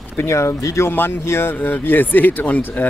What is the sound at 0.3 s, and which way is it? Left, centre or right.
Speech, left.